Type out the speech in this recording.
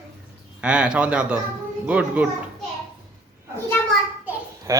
হ্যাঁ, সাবান দিয়ে হাত দাও। Good good. হ্যাঁ।